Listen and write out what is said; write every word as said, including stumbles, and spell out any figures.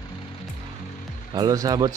Halo sahabat.